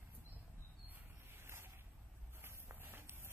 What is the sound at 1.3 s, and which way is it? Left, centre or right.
Vehicle, right.